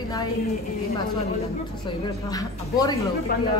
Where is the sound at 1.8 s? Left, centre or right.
Centre.